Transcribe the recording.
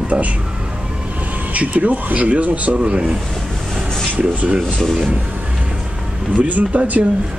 Демонтаж четырех железных сооружений. Четырех железных сооружений. В результате